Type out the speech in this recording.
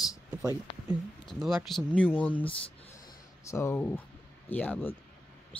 If like, there's actually some new ones. So yeah, but.